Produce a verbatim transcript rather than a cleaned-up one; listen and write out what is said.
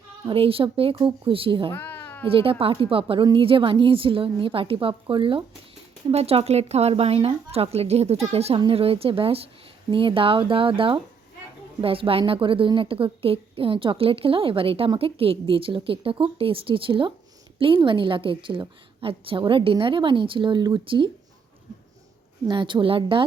ওরা এইসব পেয়ে খুব খুশি হয়। এই যেটা পার্টি পপার, ও নিজে বানিয়েছিল, নিয়ে পার্টি পপ করলো। এবার চকলেট খাওয়ার বায়না, চকলেট যেহেতু চোখের সামনে রয়েছে, ব্যাস নিয়ে দাও দাও দাও, ব্যাস বায়না করে দুজনে একটা করে কেক চকলেট খেলো। এবার এটা আমাকে কেক দিয়েছিল, কেকটা খুব টেস্টি ছিল, plane vanilla cake ছিল। আচ্ছা, ওরা ডিনারে বানিয়েছিল লুচি না ছোলার ডাল।